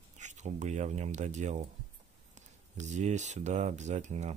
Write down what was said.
Что бы я в нем доделал. Здесь, сюда обязательно.